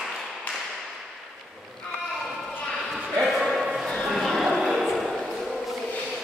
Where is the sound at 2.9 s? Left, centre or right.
Centre.